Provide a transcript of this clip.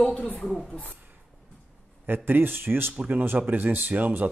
Outros grupos. É triste isso porque nós já presenciamos.